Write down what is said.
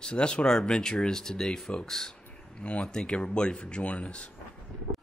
So that's what our adventure is today, folks. I want to thank everybody for joining us.